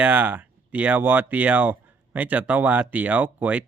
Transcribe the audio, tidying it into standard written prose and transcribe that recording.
เตียวอเตียว ไม้จัตวาเตี๋ยวก๋วย